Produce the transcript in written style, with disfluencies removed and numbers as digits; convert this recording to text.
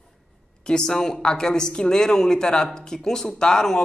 Que são aqueles que leram literatura, que consultaram